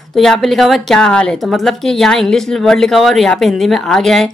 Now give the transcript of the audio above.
तो यहाँ पे लिखा हुआ है क्या हाल है, तो मतलब कि यहाँ इंग्लिश वर्ड लिखा हुआ है और यहाँ पे हिंदी में आ गया है।